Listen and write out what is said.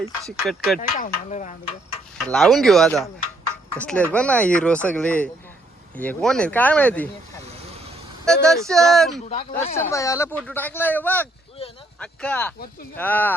Cut cut लावून घेऊ आता. कसले आहेत बघ ना हिरो सगळे. हे कोण आहेत काय माहिती. ए, दर्शन, दर्शन भाई आला, फोटो टाकलाय बघ अक्का. हा.